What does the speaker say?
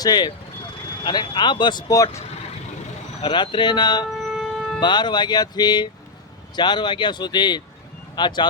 છે અને આ બસ સ્પોટ રાત્રેના 12 વાગ્યાથી 4 વાગ્યા સુધી આ ચાલુ.